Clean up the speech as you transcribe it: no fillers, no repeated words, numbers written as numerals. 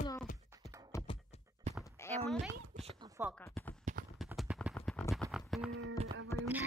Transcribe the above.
Am I? Shut the fuck up. Every